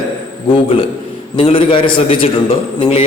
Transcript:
Google. നിങ്ങളൊരു കാര്യം ശ്രദ്ധിച്ചിട്ടുണ്ടോ? നിങ്ങൾ